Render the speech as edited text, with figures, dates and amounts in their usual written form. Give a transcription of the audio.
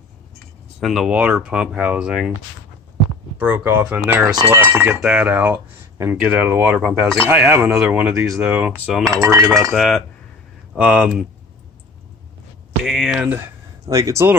And the water pump housing broke off in there, so I'll have to get that out and get out of the water pump housing. I have another one of these though, so I'm not worried about that. And like, it's a little